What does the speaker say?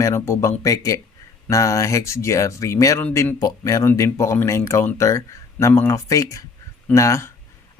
Meron po bang peke na Hex GR3? Meron din po. Meron din po kami na encounter na mga fake na.